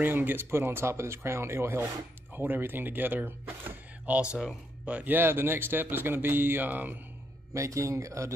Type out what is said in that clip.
Rim gets put on top of this crown, it'll help hold everything together also. But yeah, the next step is going to be making a